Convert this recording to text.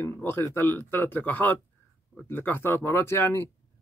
واخد الثلاث لقاحات، اللقاح 3 مرات يعني.